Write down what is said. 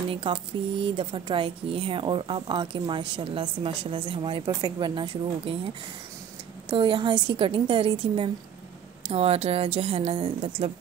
काफ़ी दफ़ा ट्राई किए हैं और अब आके माशाल्लाह से हमारे परफेक्ट बनना शुरू हो गए हैं। तो यहाँ इसकी कटिंग कर रही थी मैं और जो है ना मतलब।